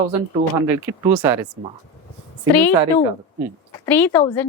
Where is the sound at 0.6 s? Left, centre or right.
Centre.